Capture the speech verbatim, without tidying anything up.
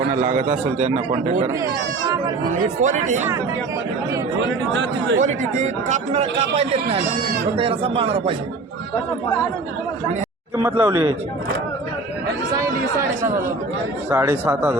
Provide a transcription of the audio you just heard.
कोणाला लागत असेल त्यांना कॉन्टॅक्ट करा. ही क्वालिटी क्वालिटी ती कापणार कापायला देत नाही, फक्त याला सांभाळणार पाहिजे. किंमत लावली याची? साडेसात हजार. साडेसात हजार.